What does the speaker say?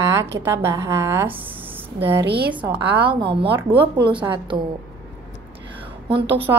Kita bahas dari soal nomor 21. Untuk soal